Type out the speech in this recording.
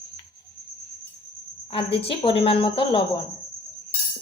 আর দিচ্ছি পরিমাণ মতো লবণ।